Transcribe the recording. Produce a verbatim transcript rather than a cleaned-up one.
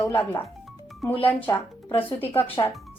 लागला. मुलांच्या प्रसूती कक्षात.